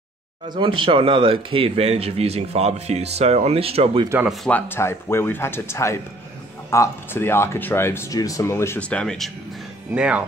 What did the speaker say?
Guys, I want to show another key advantage of using FibaFuse. So on this job, we've done a flat tape where we've had to tape up to the architraves due to some malicious damage. Now,